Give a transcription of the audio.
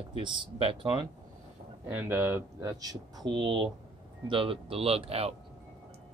This back on, and that should pull the lug out.